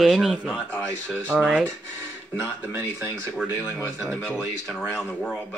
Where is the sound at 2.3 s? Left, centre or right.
Right.